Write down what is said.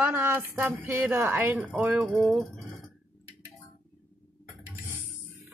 Stampede 1 Euro.